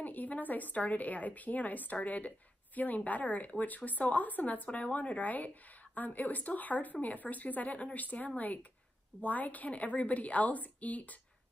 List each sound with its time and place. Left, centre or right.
0.0 s a woman's voice: left